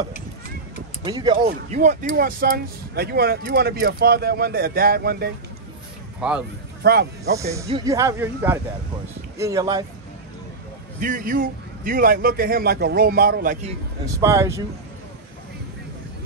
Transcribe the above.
When you get older, do you want sons? Like you want to be a father one day, a dad one day? Probably. Probably. Okay. You got a dad, of course, in your life. Do you like look at him like a role model? Like he inspires you?